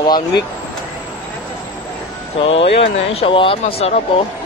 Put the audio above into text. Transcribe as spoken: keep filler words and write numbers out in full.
One week. So, ayun, ayun, shawarma, sarap oh.